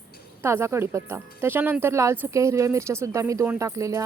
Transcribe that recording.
ताजा कढीपत्ता. त्याच्यानंतर लाल सुक्या हिरव्या मिरच्यासुद्धा मी 2 टाकलेल्या.